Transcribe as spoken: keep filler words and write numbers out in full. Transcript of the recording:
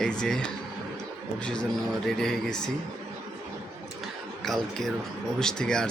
এই যে অফিসের জন্য রেডি হয়ে গেছি। কালকের অফিস থেকে আর।